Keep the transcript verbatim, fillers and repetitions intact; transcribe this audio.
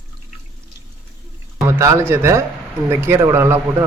நம்ம தாளிச்சதை இந்த கீரை கூட நல்லா போட்டு.